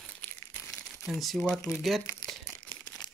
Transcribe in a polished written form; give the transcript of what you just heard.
And see what we get.